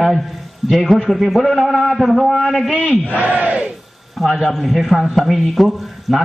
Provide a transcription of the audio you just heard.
आज जयघोष करते बोलो नवनाथ भगवान की। आज आप निखेश्वरानंद स्वामी जी को।